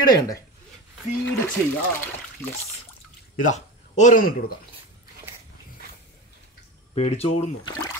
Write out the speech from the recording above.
ചെയ്യണ്ടേ, ഫീഡ് ചെയ്യാം. യെസ്, ഇതാ ഓരോന്നിട്ട് കൊടുക്കാം. പേടിച്ചോടുന്നു.